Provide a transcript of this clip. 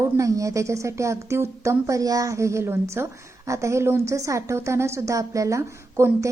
नाही आहे, त्याच्यासाठी अगदी उत्तम पर्याय आहे हे लोणचं. आता हे लोणचं साठवताना सुद्धा आपल्याला कोणत्याही